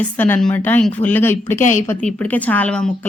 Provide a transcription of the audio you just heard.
అనమాట. ఇంక ఫుల్గా ఇప్పటికే అయిపోతాయి, ఇప్పటికే చాలా ముక్కలు.